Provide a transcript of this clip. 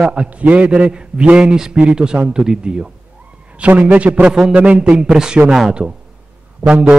A chiedere: vieni Spirito Santo di Dio. Sono invece profondamente impressionato quando